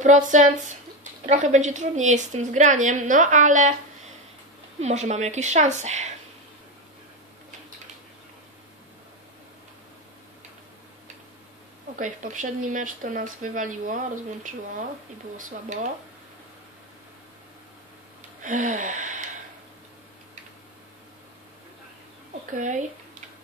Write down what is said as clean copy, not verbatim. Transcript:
Procent. Trochę będzie trudniej z tym zgraniem, no ale może mamy jakieś szanse. Okej, w poprzedni mecz to nas wywaliło, rozłączyło i było słabo. Okej.